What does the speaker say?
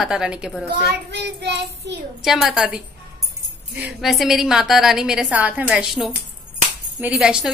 माता रानी के भरोसे। God will bless you. जय माता दी। वैसे मेरी माता रानी मेरे साथ है, वैष्णो, मेरी वैष्णो।